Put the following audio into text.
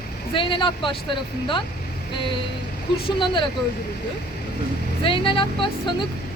Zeynel Akbaş tarafından kurşunlanarak öldürüldü. Zeynel Akbaş sanık.